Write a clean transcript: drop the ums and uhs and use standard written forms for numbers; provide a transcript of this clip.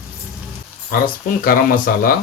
அரை ஸ்பூன் கரம் மசாலா.